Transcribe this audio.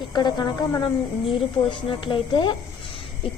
ఇక్కడ కనుక మనం నీరు పోసినట్లయితే.